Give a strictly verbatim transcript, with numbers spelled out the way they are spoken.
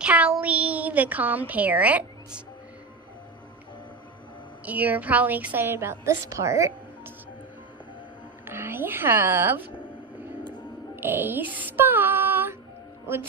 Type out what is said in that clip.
Callie the Calm Parrot. You're probably excited about this part. I have a spa with